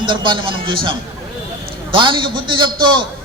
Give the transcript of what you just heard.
సందర్భాన్ని మనం చూసాం. దానికి బుద్ధి చెప్తూ.